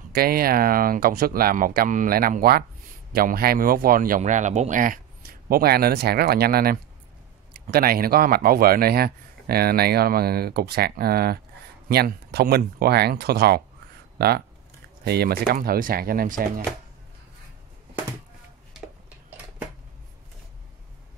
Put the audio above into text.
Cái công suất là 105W, dòng 21V, dòng ra là 4A. 4A nên nó sạc rất là nhanh anh em. Cái này thì nó có mạch bảo vệ này ha. Này là cục sạc nhanh thông minh của hãng Total. Đó. Thì mình sẽ cắm thử sạc cho anh em xem nha.